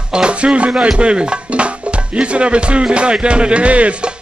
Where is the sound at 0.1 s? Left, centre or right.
Right.